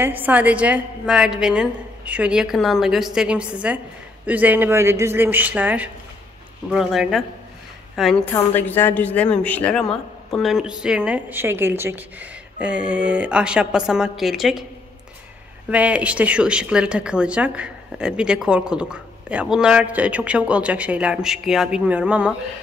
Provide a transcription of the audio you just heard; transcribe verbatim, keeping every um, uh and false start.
Sadece merdivenin şöyle yakından da göstereyim size. Üzerini böyle düzlemişler buralarını. Yani tam da güzel düzlememişler ama bunların üzerine şey gelecek. E, ahşap basamak gelecek. Ve işte şu ışıkları takılacak. E, bir de korkuluk. Ya bunlar çok çabuk olacak şeylermiş güya, bilmiyorum ama.